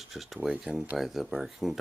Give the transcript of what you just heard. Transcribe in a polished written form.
Just awakened by the barking.